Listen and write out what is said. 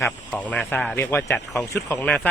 ครับของ NASA เรียกว่าจัดของชุดของ NASA.